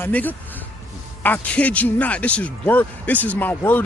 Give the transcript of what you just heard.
My nigga. I kid you not. This is word. This is my word.